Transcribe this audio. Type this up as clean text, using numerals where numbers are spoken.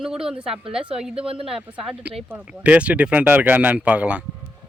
கூட வந்து சாப்பிடல. ஸோ இது வந்து நான் இப்போ சாப்பிட்டு ட்ரை பண்ண போகிறேன். டேஸ்ட்டு டிஃப்ரெண்ட்டாக இருக்கா என்னன்னு பார்க்கலாம்.